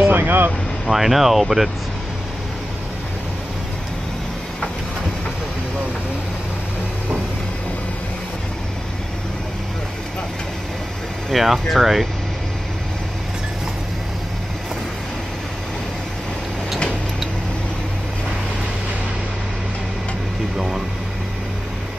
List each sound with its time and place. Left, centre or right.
0.1 s speech: right
0.8 s speech: centre
11.3 s speech: centre
20.5 s speech: centre